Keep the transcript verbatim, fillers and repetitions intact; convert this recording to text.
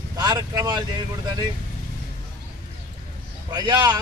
కార్యక్రమాలు చేయకూడదని ప్రజా.